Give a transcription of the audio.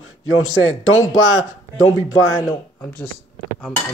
You know what I'm saying? Don't be buying no. I'm.